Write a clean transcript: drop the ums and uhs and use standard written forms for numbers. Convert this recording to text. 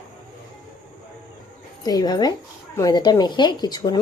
তো এইভাবে ময়দাটা মেখে কিছুক্ষণ।